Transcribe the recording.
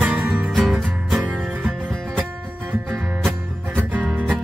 (no speech)